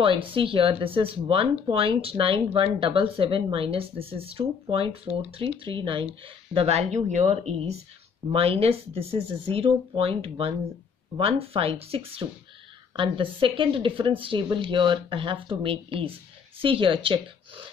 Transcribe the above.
Point, see here, this is 1.9177 minus this is 2.4339. The value here is minus this is 0.11562. And the second difference table here I have to make is, see here, check.